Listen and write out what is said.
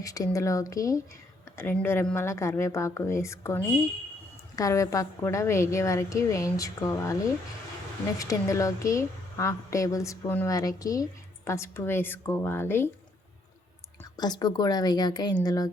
Next ఇందులోకి 2 రెమ్మల కరివేపాకు వేసుకొని కరివేపాకు కూడా వేగే వరకు వేయించుకోవాలి. నెక్స్ట్ ఇందులోకి half table spoon వరకు పసుపు వేసుకోవాలి. పసుపు కూడా వేగాక ఇందులో.